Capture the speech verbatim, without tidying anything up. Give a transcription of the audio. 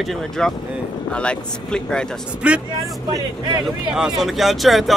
We drop Yeah. and like split right or something. Split? Split. You can look. Ah, so you can try it.